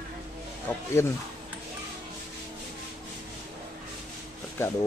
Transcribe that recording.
Cọc yên, tất cả đồ.